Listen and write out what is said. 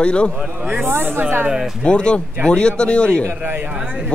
भाई लोग? बोरियत तो नहीं हो रही है?